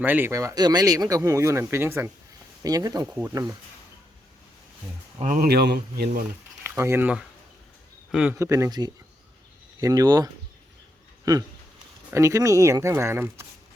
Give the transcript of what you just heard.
หมายเลขไปว่าเออหมายเลขมันก็หูอยู่นั่นเป็นจังซั่นเป็นหยังคือต้องขูดนำอะ เอามึงเดียวมึงเห็นบ่น่ะ เอาเห็นบ่ คือเป็นจังซี่ เห็นอยู่ อันนี้คือมีอีหยังทางหน้านำ